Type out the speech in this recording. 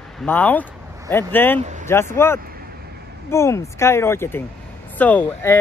Mount, and then just what? Boom, skyrocketing. So.